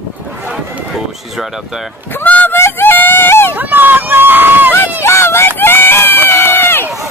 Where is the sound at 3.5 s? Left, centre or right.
Right.